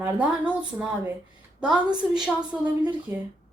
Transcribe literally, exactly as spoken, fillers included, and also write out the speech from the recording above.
Daha ne olsun abi? Daha nasıl bir şans olabilir ki?